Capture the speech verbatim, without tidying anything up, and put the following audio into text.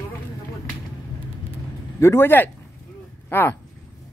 Dua-dua, Jad. Ha.